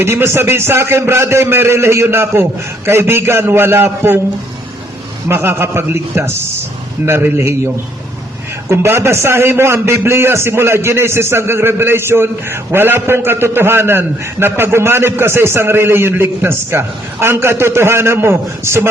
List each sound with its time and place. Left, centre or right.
0.0 s a man's voice: right
5.3 s a man's voice: right
8.7 s a man's voice: right